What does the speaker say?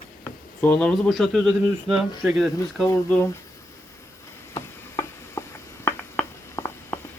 Soğanlarımızı boşaltıyoruz etimizin üstüne. Bu şekilde etimiz kavurdu.